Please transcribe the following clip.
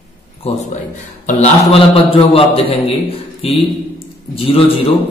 cos y। और last वाला पद जो है वो आप देखेंगे कि 0 0।